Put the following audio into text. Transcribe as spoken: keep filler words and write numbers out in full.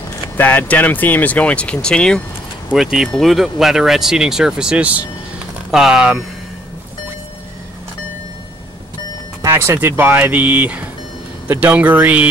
That denim theme is going to continue with the blue leatherette seating surfaces, um, accented by the, the dungaree.